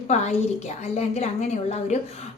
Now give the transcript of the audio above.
ആയിരിക്കാം, അല്ലെങ്കിൽ അങ്ങനെയുള്ള ഒരു